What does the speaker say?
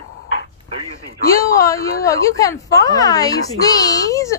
They're using You can fly, sneeze.